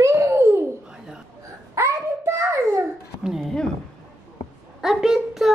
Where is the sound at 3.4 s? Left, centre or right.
Centre.